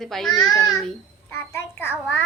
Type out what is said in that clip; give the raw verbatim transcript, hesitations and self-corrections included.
পারিনি এই কারণেই।